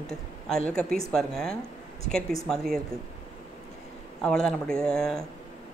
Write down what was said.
அதில் இருக்க பீஸ் பாருங்கள், சிக்கன் பீஸ் மாதிரியே இருக்குது. அவ்வளோதான் நம்முடைய.